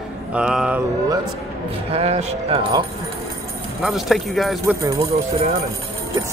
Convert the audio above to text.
Let's cash out. And I'll just take you guys with me and we'll go sit down and get